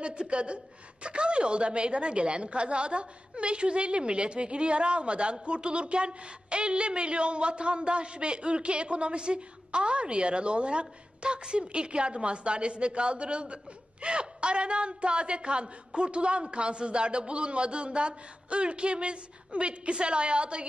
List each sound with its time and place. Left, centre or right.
0.0 s a woman's voice: right